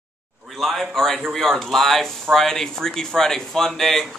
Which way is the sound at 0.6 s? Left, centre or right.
Centre.